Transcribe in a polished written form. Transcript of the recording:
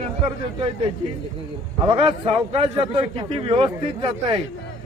नंतर देतोय त्याची. हा बघा, सावकाश जातोय, किती व्यवस्थित जात आहे.